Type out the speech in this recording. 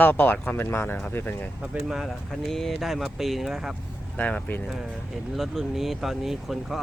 เล่าประวัติความเป็นมาหน่อยครับพี่เป็นไง มาเป็นมาเหรอคันนี้ได้มาปีนึงแล้วครับ ได้มาปีหนึง เห็นรถรุ่นนี้ตอนนี้คนเขา